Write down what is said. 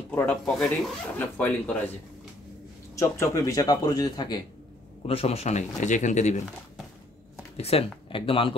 পুরোটা পকেটেই আপনার ফয়েলিং করা আছে। চপচপে ভিজা কাপড় যদি থাকে কোনো সমস্যা নেই, এই যে এখান দিয়ে দিবেন, দেখছেন একদম।